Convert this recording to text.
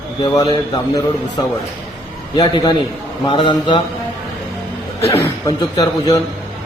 देवालय, जामनेर रोड, भुसावळ या ठिकाणी महाराजांचा पंचोपचार पूजन.